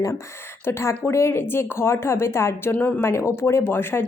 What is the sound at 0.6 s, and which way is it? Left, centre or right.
A woman's voice, left.